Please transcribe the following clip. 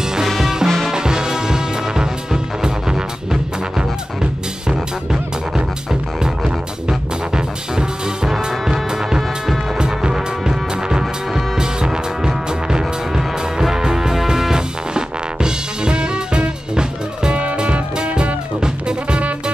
(no speech)